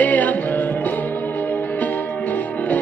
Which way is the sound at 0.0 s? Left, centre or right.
Left.